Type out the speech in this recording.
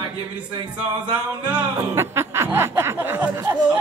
Give me to sing songs I don't know.